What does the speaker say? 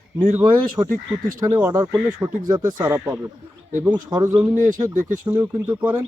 নির্ভয়ে সঠিক প্রতিষ্ঠানে অর্ডার করলে সঠিক জাতের চারা পাবেন এবং সরজমিনে এসে দেখে শুনেও কিনতে পারেন।